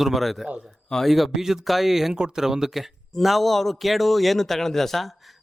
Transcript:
100 ಮರ ಇದೆ. ಈಗ ಬೀಜದ ಕಾಯಿ ಹೆಂಗ್ ಕೊಡ್ತೀರಾ ಒಂದಕ್ಕೆ? ನಾವು ಅವರು ಕೇಡು ಏನು ತಗೊಳೋದಿಲ್ಲ ಸರ್.